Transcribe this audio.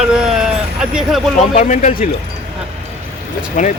আজকে এখানে বললাম। কম্পার্টমেন্টাল ছিল, মানে।